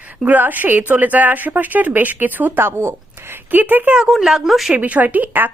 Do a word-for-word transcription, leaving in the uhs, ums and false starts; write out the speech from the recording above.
গ্রাসে চলে যায় আশেপাশের বেশ কিছু তাঁবু। কি থেকে আগুন লাগলো সে বিষয়টি।